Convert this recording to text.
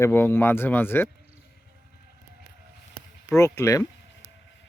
এবং মাঝে মাঝে প্রোক্লেম।